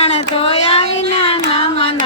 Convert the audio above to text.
ધોયા વિના નમન.